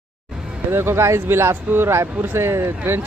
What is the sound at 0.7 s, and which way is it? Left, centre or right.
Speech, right.